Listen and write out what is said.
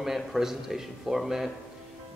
Presentation format.